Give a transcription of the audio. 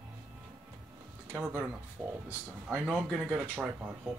The camera better not fall this time. I know I'm gonna get a tripod.